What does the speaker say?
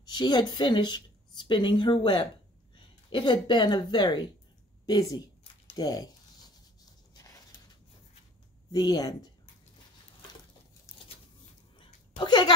She had finished spinning her web. It had been a very busy day. The end. Okay, guys.